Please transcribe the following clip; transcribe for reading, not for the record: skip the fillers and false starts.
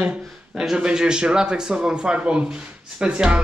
Także będzie jeszcze lateksową farbą specjalną.